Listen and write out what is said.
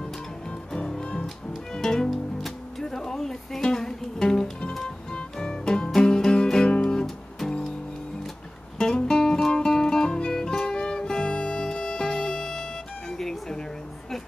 Do the only thing I need. I'm getting so nervous.